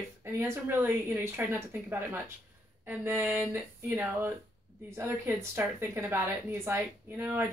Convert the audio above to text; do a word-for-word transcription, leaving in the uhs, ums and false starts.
And he hasn't really, you know, he's tried not to think about it much. And then, you know, these other kids start thinking about it, and he's like, you know, I